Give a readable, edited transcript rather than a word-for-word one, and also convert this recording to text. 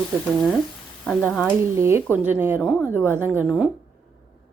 விட்டுக்குங்க. அந்த ஆயிலே கொஞ்சம் நேரம் அது வதங்கணும்.